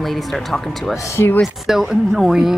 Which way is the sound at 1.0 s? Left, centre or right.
Left.